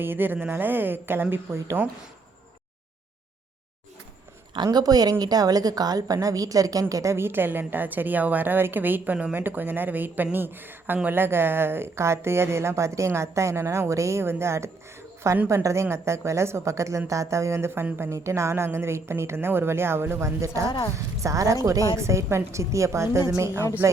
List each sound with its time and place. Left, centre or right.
0.0 s speech: right
1.8 s speech: left
4.5 s a woman's voice: right
18.1 s a woman's voice: right